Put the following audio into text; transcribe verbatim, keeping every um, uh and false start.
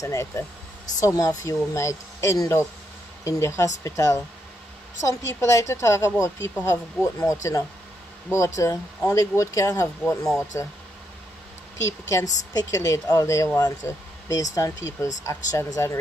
Internet. Some of you might end up in the hospital. Some people like to talk about people have goat mouth, you know. But uh, only goat can have goat mouth. People can speculate all they want uh, based on people's actions and